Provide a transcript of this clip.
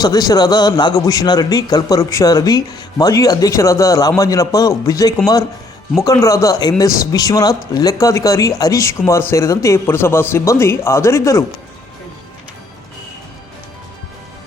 ಸದಸ್ಯರಾದ ನಾಗಭೂಷಣ ರೆಡ್ಡಿ, ಕಲ್ಪವೃಕ್ಷ ರವಿ, ಮಾಜಿ ಅಧ್ಯಕ್ಷರಾದ ರಾಮಾಂಜನಪ್ಪ, ವಿಜಯ್ ಕುಮಾರ್, ಮುಖಂಡರಾದ ಎಂಎಸ್ ವಿಶ್ವನಾಥ್, ಲೆಕ್ಕಾಧಿಕಾರಿ ಹರೀಶ್ ಕುಮಾರ್ ಸೇರಿದಂತೆ ಪುರಸಭಾ ಸಿಬ್ಬಂದಿ ಹಾಜರಿದ್ದರು.